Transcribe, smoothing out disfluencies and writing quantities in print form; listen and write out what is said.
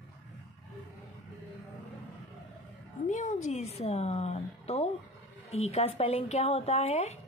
Musician. तो ई का spelling क्या होता है?